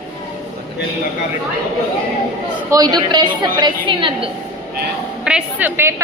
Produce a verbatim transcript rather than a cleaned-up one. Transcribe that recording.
ಎಲ್ಲ ಕರೆಂಟ್. ಓ, ಇದು press, ಪ್ರೆಸ್ಸಿನದ್ದು, press paper.